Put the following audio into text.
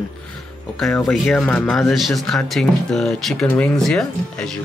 Okay, over here my mother's just cutting the chicken wings here, as you